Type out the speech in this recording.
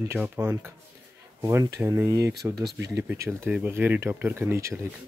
Japan का 110 है, ये 110 बिजली पे चलते हैं, बग़ैर अडाप्टर का नहीं चलेगा।